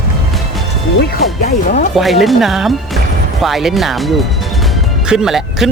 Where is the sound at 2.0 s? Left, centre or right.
Centre.